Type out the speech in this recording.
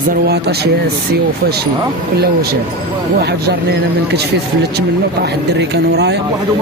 زرواطه شي السيوفه شي كل وجه. واحد جرني أنا من كتفي فلت منه، طاح الدري كان ورايا.